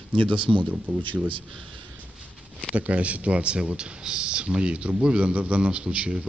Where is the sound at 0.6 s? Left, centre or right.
Right.